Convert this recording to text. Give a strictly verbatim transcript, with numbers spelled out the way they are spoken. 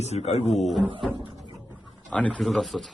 를 깔고 안에 들어갔어.